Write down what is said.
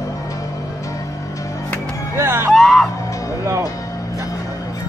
Hello.